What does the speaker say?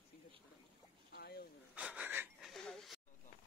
Ayaw mo.